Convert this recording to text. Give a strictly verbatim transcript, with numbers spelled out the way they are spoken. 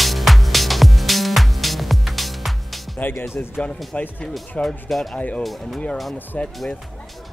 Hi guys, this is Jonathan Feist here with Charge dot I O, and we are on the set with